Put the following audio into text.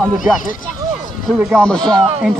Under jacket, through the Gambeson into